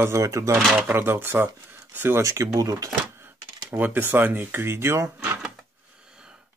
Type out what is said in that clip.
Заказывать у данного продавца. Ссылочки будут в описании к видео.